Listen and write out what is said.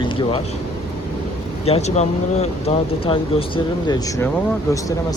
Bilgi var. Gerçi ben bunları daha detaylı gösteririm diye düşünüyorum ama gösteremezsem.